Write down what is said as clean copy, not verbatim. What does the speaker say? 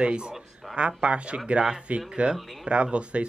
A parte gráfica para vocês.